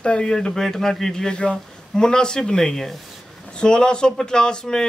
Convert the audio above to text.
है, ये डिबेट ना कीजिएगा, मुनासिब नहीं है। 1650 में।